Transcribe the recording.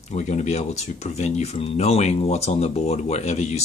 We're going to be able to prevent you from knowing what's on the board wherever you